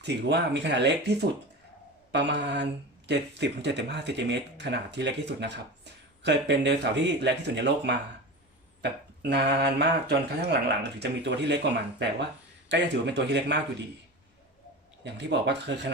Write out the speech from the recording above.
ถือว่ามีขนาดเล็กที่สุด ประมาณ 70-75 เซนติเมตรขนาดที่เล็กที่สุดนะครับ เคยเป็นไดโนเสาร์ที่เล็กที่สุดในโลกมา แบบนานมากจนกระทั่งหลังๆถึงจะมีตัวที่เล็กกว่ามัน แต่ว่าก็ยังถือว่าเป็นตัวที่เล็กมากอยู่ดี อย่างที่บอกว่าเคยขนาด